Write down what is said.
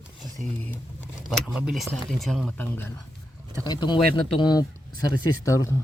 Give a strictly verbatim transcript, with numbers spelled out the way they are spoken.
Kasi para mabilis natin siyang matanggal. Tsaka itong wire na itong sa resistor.